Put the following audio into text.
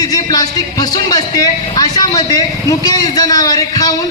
जे प्लास्टिक फसून बसते, अशामध्ये मुके जनावरे खाऊन.